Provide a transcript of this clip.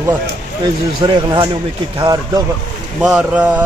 Ẓriɣ nhar-nni umi kik hardeɣ, marra.